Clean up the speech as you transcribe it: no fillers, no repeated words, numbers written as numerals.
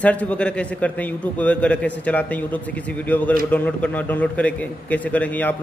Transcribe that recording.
Search वगैरह कैसे करते हैं, यूट्यूब वगैरह कैसे चलाते हैं, यूट्यूब से किसी वीडियो वगैरह को डाउनलोड करना, डाउनलोड करें कैसे करेंगे, या आप।